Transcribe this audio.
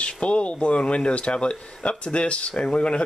Full-blown Windows tablet up to this, and we're going to hook